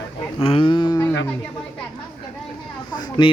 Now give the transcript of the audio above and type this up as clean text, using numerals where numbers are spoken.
ใครจะบริจาคมั่งจะได้ให้เอาข้อมูล นี่